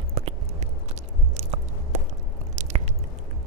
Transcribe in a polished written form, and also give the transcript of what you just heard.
(no speech)